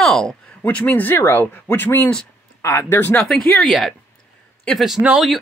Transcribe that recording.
Null, which means 0, which means there's nothing here yet. If it's null, you